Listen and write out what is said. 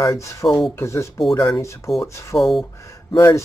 Mode's full because this board only supports full. Motor.